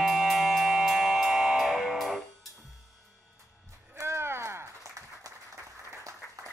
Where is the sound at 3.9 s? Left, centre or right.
Right.